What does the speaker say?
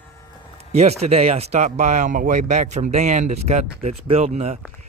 Yesterday I stopped by on my way back from Dan that's building a